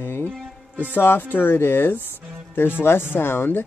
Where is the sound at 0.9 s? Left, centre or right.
Left.